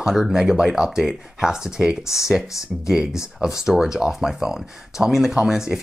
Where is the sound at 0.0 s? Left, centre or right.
Centre.